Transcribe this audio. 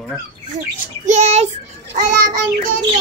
Yes, hola.